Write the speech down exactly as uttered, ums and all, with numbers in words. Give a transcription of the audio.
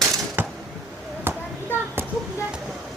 Evet, gel bir daha. Çok güzel.